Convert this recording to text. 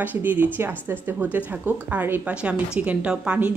পাশে দিয়ে দিচ্ছি, আস্তে আস্তে হতে থাকুক। আর এই পাশে আমি চিকেনটাও পানি।